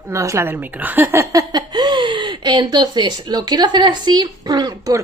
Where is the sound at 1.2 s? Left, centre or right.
Right.